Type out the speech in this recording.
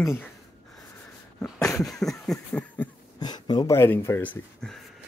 Me. No biting, Percy.